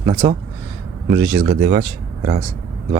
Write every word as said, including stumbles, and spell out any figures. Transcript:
Na co? Możecie zgadywać. Raz, dwa.